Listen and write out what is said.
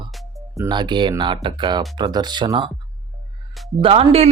ನಗೆ ನಾಟಕ ಪ್ರದರ್ಶನ. ದಾಂಡೇಲಿ.